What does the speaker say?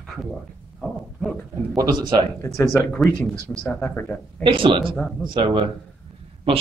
Good luck. Oh, look. And what does it say? It says, greetings from South Africa. Excellent. Well done. Look. So, not